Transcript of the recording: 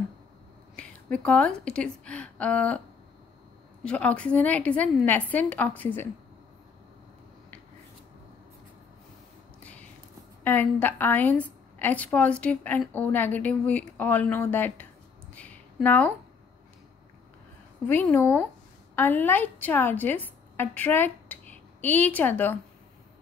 Because it is जो oxygen है, it is a nascent oxygen, and the ions H positive and O negative, we all know that. Now we know unlike charges attract each other.